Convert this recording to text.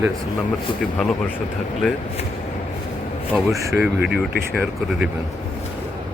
সাল্লামের প্রতি ভালোবাসা থাকলে অবশ্যই ভিডিওটি শেয়ার করে দিবেন।